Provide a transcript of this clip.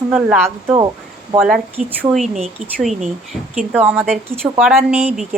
সুন্দর লাগতো, বলার কিছুই নেই, কিছুই নেই। কিন্তু আমাদের কিছু করার নেই। বিকেল।